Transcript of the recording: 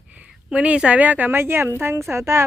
มื้อนี้สาวแววก็มาเยี่ยมทั้งสาวต้า